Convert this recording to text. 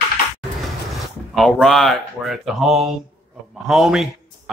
All right, we're at the home of my homie,